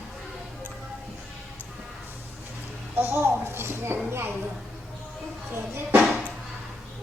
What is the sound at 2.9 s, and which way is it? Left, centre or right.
Speech, right.